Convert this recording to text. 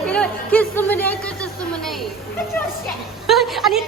พี่ด้วยคิสมันเนก็จะสมันเน อันนี้